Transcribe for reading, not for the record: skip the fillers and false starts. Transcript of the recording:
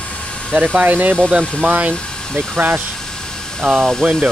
That if I enable them to mine, they crash Windows.